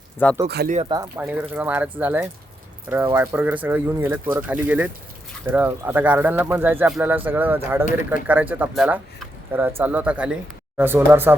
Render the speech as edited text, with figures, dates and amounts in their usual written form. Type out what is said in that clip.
जातो खाली आता, पाणी वगैरे सगळं मारायचं झालं आहे. तर वायपर वगैरे सगळं घेऊन गेलेत पोरं, खाली गेलेत. तर आता गार्डनला पण जायचं आहे आपल्याला, सगळं झाडं वगैरे कट करायचे आहेत आपल्याला. तर चाललो आता खाली. सोलार साफ.